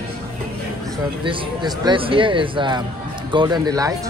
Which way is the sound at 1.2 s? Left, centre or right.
Centre.